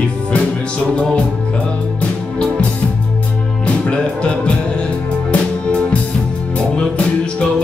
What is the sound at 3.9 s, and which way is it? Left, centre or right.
Music, centre.